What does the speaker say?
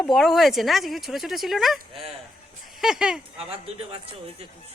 বড় হয়েছে না, ছোট ছোট ছিল না? হ্যাঁ, আবার দুটো বাচ্চা হয়েছে খুব।